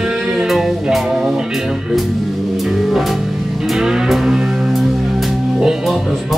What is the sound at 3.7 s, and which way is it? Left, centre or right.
Music, centre.